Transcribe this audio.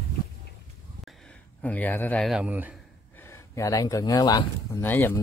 Mình ra tới đây rồi mình gà đang cần nha các bạn. Mình nãy giờ mình.